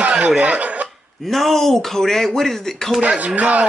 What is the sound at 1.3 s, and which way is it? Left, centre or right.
Speech, centre.